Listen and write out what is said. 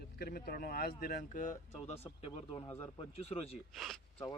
शेतकरी मित्रांनो, आज दिनांक 14 सप्टेंबर 2025 रोजी चव्हाण.